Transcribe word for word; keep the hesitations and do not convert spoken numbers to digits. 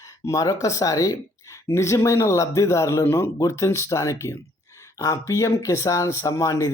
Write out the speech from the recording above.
మరొకసారి, నిజమైన లబ్ధిదారులను గుర్తించడానికి పిఎం కిసాన్ సమ్మాన్ నిధి.